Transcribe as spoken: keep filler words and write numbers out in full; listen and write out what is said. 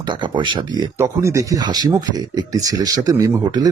টাকা পয়সা দিয়ে। তখনই দেখি হাসি মুখে একটি ছেলের সাথে মিম হোটেলের।